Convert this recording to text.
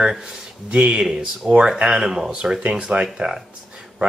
Deities or animals or things like that.